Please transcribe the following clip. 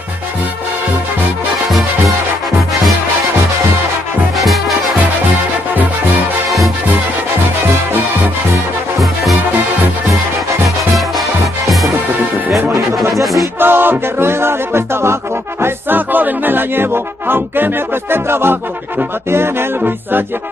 Qué bonito cochecito que rueda de cuesta abajo, a esa joven me la llevo, aunque me cueste trabajo. Que culpa tiene el huizache.